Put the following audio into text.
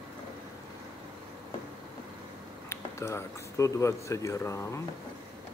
Так, 120 грамм.